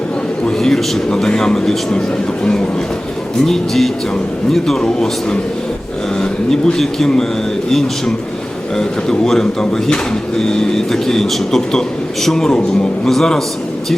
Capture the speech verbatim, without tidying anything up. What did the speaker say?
Погіршить надання медичної допомоги ні дітям, ні дорослим, е, ні будь-яким е, іншим е, категоріям, там, вагітним і таке інше. Тобто, що ми робимо? Ми зараз